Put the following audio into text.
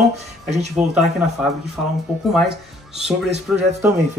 A gente voltar aqui na fábrica e falar um pouco mais sobre esse projeto também.